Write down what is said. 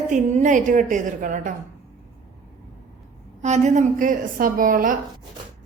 തിന്നായിട്ട് cut ചെയ്തെടുക്കണം കേട്ടോ. ആദ്യം നമുക്ക് സബോള.